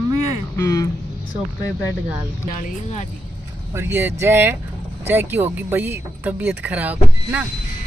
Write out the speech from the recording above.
सोफे बेड गाल डाली लगा दी। और ये जय, जय की होगी भाई तबीयत खराब ना।